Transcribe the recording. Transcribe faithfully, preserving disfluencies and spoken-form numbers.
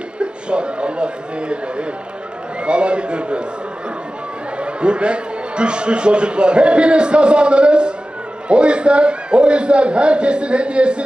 Şu an Allah size iyi eder. Kaladı kırdınız. Bu ne güçlü çocuklar. Hepiniz kazandınız. O yüzden, o yüzden herkesin hediyesi.